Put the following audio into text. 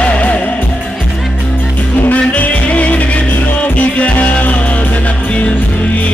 Met de enige droom die ik elke nacht weer zie.